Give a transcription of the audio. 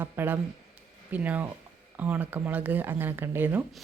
പപ്പടം, പിന്നെ ഉണക്കമുളക് അങ്ങനെയൊക്കെ ഉണ്ടായിരുന്നു.